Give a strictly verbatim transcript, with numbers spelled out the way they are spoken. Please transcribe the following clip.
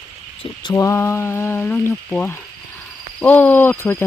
Chúa nó nhóc bùa ô chúa.